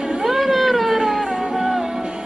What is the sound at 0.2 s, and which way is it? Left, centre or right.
Music, centre.